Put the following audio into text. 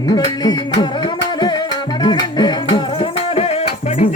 வெள்ளி மரமலே மரமலே.